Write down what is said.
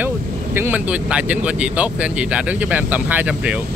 Nếu chứng minh tôi tài chính của anh chị tốt thì anh chị trả trước giúp em tầm 200 triệu.